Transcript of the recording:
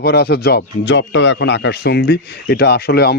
তারপরে আছে জবটাও এখন আকাশচুম্বী। এটা আসলে।